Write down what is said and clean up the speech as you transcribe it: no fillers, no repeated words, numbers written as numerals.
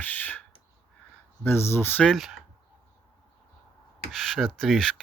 Без зусиль. Ще трішки.